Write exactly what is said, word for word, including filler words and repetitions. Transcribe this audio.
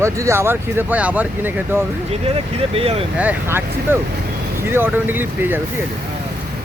এবার যদি আবার খিদে পাই, আবার কিনে খেতে হবে। যেতে যেতে খিদে পেয়ে যাবে। হ্যাঁ, হাঁটছি তো, খিদে অটোমেটিকলি পেয়ে যাবে, ঠিক আছে।